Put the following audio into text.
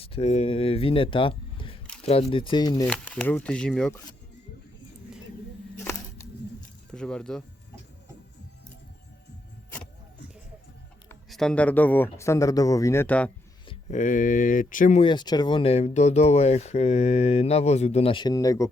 Wineta, tradycyjny żółty zimiok. Proszę bardzo. Standardowo wineta. Czemu jest czerwony? Do dołek nawozu do nasiennego.